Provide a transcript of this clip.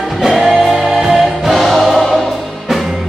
Let go.